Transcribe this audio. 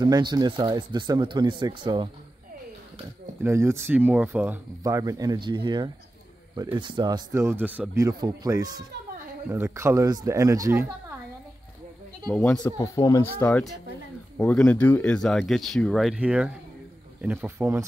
I mentioned, it's December 26th, so you know, you'd see more of a vibrant energy here, but it's still just a beautiful place. You know, the colors, the energy. But once the performance starts, what we're gonna do is get you right here in the performance.